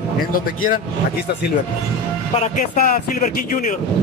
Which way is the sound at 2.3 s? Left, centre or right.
Left.